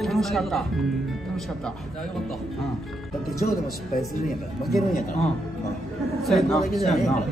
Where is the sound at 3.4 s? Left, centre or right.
Left.